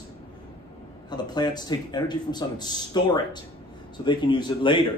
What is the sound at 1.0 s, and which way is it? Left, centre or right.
Speech, centre.